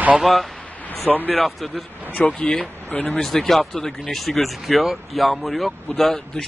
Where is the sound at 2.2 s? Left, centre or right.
Left.